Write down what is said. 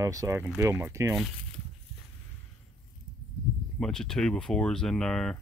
So I can build my kiln. Bunch of 2x4s in there.